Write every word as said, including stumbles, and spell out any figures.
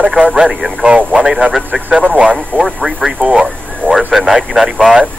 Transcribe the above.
Card ready and call one eight hundred, six seven one, four three three four or send nineteen ninety-five.